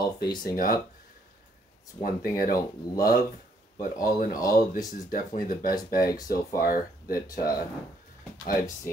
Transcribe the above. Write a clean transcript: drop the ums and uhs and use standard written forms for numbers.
All facing up. It's one thing I don't love, but all in all, this is definitely the best bag so far that I've seen.